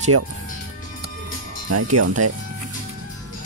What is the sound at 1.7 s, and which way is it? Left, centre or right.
Speech, right.